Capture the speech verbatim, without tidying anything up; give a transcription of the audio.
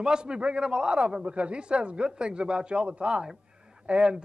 Must be bringing him a lot of them because he says good things about you all the time. And.